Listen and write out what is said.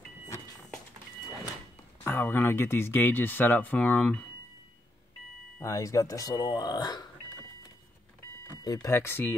We're gonna get these gauges set up for him. He's got this little Apexi